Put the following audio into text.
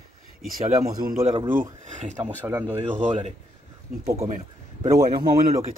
Y si hablamos de un dólar blue, estamos hablando de 2 dólares, un poco menos. Pero bueno, es más o menos lo que está.